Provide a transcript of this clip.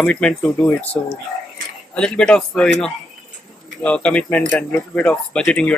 Commitment to do it. So a little bit of commitment and a little bit of budgeting you.